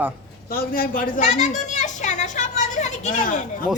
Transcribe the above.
তাও আমি বাড়িতে দাদা দুনিয়ার সেনা সব মধুখানি কিনে নিয়ে নে।